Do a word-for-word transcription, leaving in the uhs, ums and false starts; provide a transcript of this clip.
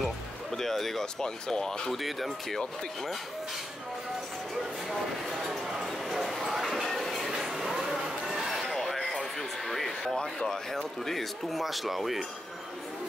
No, but they, are, they got a spot inside. Wow, today damn chaotic, man. Oh, aircon feels great. What the hell? Today is too much lah, wait.